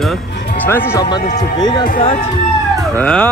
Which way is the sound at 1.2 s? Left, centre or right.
Left.